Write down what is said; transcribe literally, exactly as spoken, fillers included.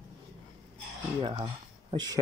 Yeah.